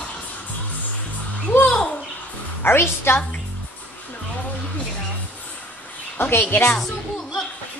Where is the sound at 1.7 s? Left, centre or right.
Left.